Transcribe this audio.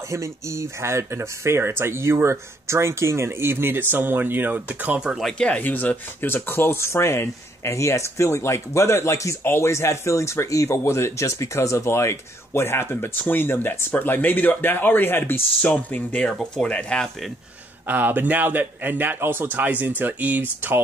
Him and Eve had an affair. It's like you were drinking and Eve needed someone, you know, to comfort. Like, yeah, he was a close friend, and he has feeling, like, whether like he's always had feelings for Eve or whether it just because of like what happened between them that spurred, like maybe there already had to be something there before that happened. But now that, and that also ties into Eve's tall.